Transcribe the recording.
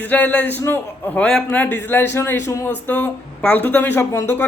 ডিজিটালাইজেশনও হয়, আপনারা ডিজিটালাইজেশন এই সমস্ত পালতুতামি সব বন্ধ করেন।